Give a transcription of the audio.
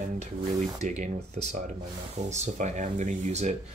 To really dig in with the side of my knuckles. So if I am going to use it,